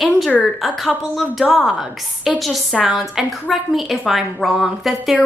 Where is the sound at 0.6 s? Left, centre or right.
Centre.